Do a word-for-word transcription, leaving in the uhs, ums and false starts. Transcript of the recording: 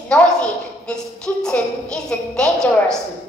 Noisy. This kitten isn't dangerous.